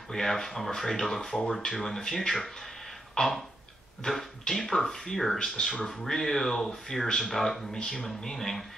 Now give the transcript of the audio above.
We have, I'm afraid, to look forward to in the future. The deeper fears, the sort of real fears about human meaning,